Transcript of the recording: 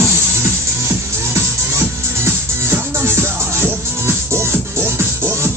강남스타일.